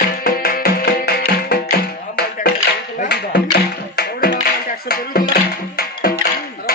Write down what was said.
మామ అంటే యాక్షన్ పెరుగుతుందా?